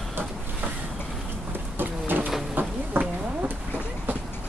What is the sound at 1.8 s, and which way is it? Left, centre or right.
Bird, right.